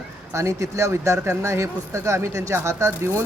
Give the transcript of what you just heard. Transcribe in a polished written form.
आणि तिथल्या विद्यार्थ्यांना हे पुस्तकं आम्ही त्यांच्या हातात देऊन.